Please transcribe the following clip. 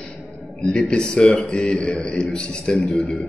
L'épaisseur et le système de